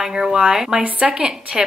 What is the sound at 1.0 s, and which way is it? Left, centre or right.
Speech, right.